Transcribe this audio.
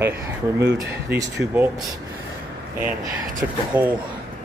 I removed these two bolts and took the whole